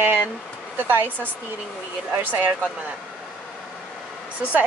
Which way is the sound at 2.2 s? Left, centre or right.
Right.